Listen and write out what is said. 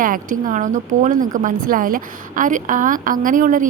Acting ആണോ എന്ന് പോലും നിങ്ങൾക്ക് മനസ്സിലാവില്ല. അങ്ങനെയുള്ള.